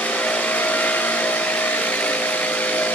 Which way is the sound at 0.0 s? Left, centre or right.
Left.